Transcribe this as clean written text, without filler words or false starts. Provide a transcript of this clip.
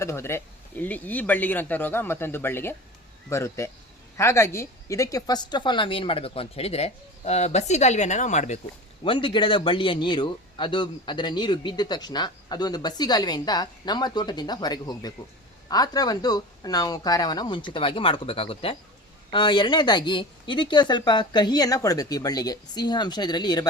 ಹೋದರೆ ಇಲ್ಲಿ ಈ ಬಳ್ಳಿಗಿರುವಂಥ ರೋಗ ಮತ್ತೊಂದು ಬಳ್ಳಿಗೆ ಬರುತ್ತೆ. ಹಾಗಾಗಿ ಇದಕ್ಕೆ first of all ನಾವು ಏನು ಮಾಡಬೇಕು ಅಂತ ಹೇಳಿದರೆ, ಬಸಿಗಾಲುವೆಯನ್ನು ನಾವು ಮಾಡಬೇಕು. ಒಂದು ಗಿಡದ ಬಳ್ಳಿಯ ನೀರು, ಅದರ ನೀರು ಬಿದ್ದ ತಕ್ಷಣ ಅದು ಒಂದು ಬಸಿಗಾಲುವೆಯಿಂದ ನಮ್ಮ ತೋಟದಿಂದ ಹೊರಗೆ ಹೋಗಬೇಕು. ಆ ಥರ ಒಂದು ನಾವು ಕಾರ್ಯವನ್ನು ಮುಂಚಿತವಾಗಿ ಮಾಡ್ಕೋಬೇಕಾಗುತ್ತೆ. ಎರಡನೇದಾಗಿ ಇದಕ್ಕೆ ಸ್ವಲ್ಪ ಕಹಿಯನ್ನು ಕೊಡಬೇಕು. ಈ ಬಳ್ಳಿಗೆ ಸಿಹಿ ಅಂಶ ಇದರಲ್ಲಿ ಇರಬಾರ್ದು.